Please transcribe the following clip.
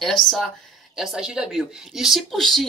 essa gira grill. E se possível,